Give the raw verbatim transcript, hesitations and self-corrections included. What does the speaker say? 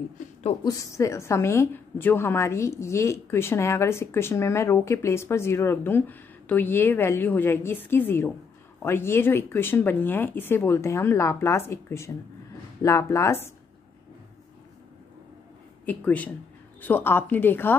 तो उस समय जो हमारी ये इक्वेशन है, अगर इस इक्वेशन में मैं रो के प्लेस पर ज़ीरो रख दूँ तो ये वैल्यू हो जाएगी इसकी ज़ीरो। और ये जो इक्वेशन बनी है इसे बोलते हैं हम Laplace equation, Laplace equation. So आपने देखा।